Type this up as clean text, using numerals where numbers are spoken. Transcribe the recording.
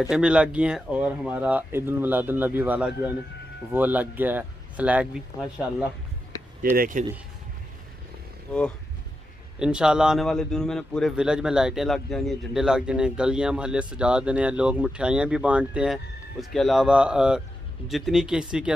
लाइटें भी लग गई हैं और हमारा ईद मिलादुन नबी वाला जो है ना वो लग गया है फ्लैग भी माशाअल्लाह। ये देखें जी, तो इंशाअल्लाह आने वाले दिनों में ना पूरे विलेज में लाइटें लग जानी है, झंडे लग जाने हैं, गलियाँ मोहल्ले सजा देने हैं, लोग मिठाइयाँ भी बांटते हैं। उसके अलावा जितनी किसी के।